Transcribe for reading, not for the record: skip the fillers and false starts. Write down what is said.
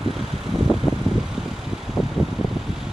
(no speech)